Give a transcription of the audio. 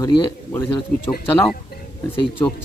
ধরিয়ে বলেছিল তুমি চোখ চানাও, সেই চোখ।